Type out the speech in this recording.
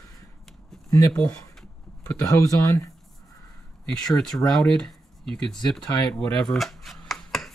Nipple. Put the hose on. Make sure it's routed. You could zip tie it, whatever.